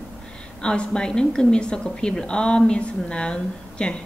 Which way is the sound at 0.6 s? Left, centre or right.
Centre.